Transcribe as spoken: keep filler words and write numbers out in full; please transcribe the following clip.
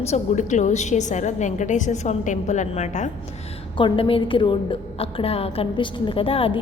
So గుడి close చేశారు. అది వెంకటేశ్వర స్వామి టెంపుల్ అనమాట. కొండ మీదకి రోడ్డు అక్కడ కనిపిస్తుంది కదా, అది.